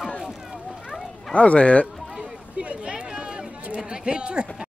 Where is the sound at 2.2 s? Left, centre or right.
Right.